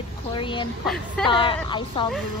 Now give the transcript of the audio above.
Korean pop star I saw.